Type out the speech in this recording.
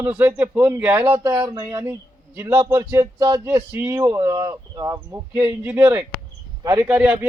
माणूस आहे, ते फोन घ्यायला तयार नाही. आणि जिल्हा परिषदचा जे CEO, मुख्य इंजिनियर आहे, कार्यकारी अभियंता.